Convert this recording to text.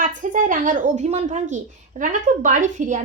কাছে যায়, রাঙার অভিমান ভাঙিয়ে রাঙাকে বাড়ি ফিরিয়ে।